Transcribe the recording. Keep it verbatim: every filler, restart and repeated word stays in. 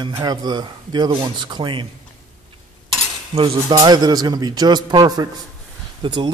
And have the, the other ones clean. There's a die that is gonna be just perfect. That's a